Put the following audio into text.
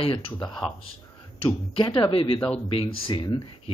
to the house. To get away without being seen, he